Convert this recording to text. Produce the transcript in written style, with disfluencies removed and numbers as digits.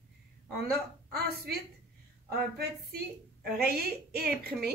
On a ensuite un petit rayé et imprimé.